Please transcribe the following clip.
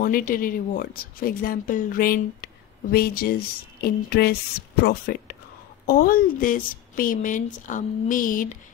Monetary rewards, for example, rent, wages, interest, profit. All these payments are made.